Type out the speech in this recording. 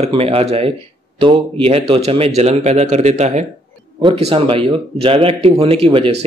में आ जाए तो यह त्वचा में जलन पैदा कर देता है। और किसान भाइयों, ज़्यादा एक्टिव होने की वजह से।